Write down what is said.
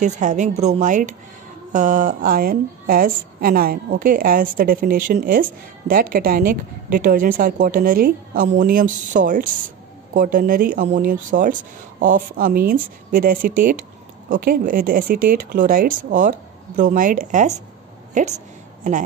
Is having bromide ion as anion. Okay, as the definition is that cationic detergents are quaternary ammonium salts of amines with acetate, okay, with acetate chlorides or bromide as its anion.